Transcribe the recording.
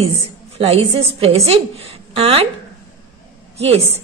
Flies is present, and yes,